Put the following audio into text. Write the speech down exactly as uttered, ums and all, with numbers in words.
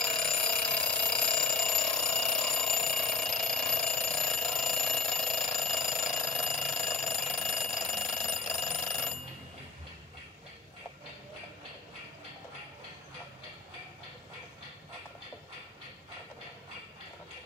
(no speech)